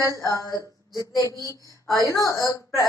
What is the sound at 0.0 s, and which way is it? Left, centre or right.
A woman's voice, left.